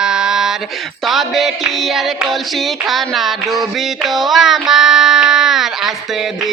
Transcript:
তবে কি আর কলসি খানা ডুবিত আমার? আস্তে।